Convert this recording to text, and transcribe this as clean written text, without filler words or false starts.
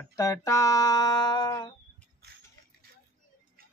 Tata.